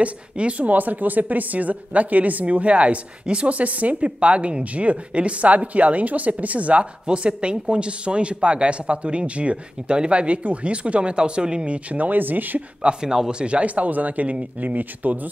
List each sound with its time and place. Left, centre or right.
0.0 s a woman's voice: right
12.8 s a woman's voice: centre; by 15.1 s right